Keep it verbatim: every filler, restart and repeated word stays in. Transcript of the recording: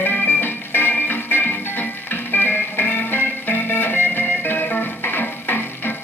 (no speech)